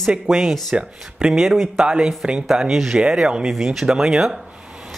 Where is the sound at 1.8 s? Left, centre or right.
Centre.